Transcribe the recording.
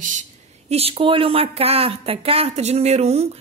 Escolha uma carta, carta de número 1.